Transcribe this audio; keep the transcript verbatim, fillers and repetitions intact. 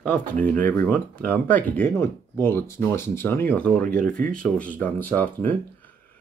Afternoon everyone. I'm back again. I, while it's nice and sunny, I thought I'd get a few sauces done this afternoon.